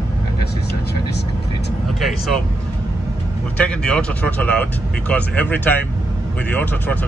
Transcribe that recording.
And this is the checklist complete. Okay, so we've taken the autothrottle out because every time with the autothrottle